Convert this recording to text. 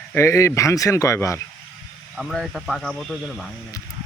এই ভাঙছেন কয়বার? আমরা এটা পাকা মতো জন্য ভাঙি নাই।